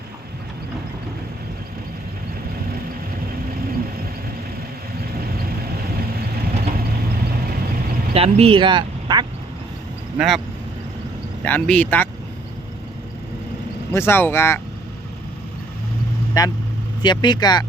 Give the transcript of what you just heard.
จานบี้ก็ตัก นะครับ จานบี้ตัก เมื่อเช้าก็ จานเสียปิ๊กก็